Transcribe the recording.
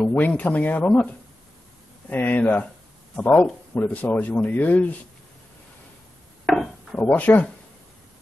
Wing coming out on it, and a bolt, whatever size you want to use, a washer.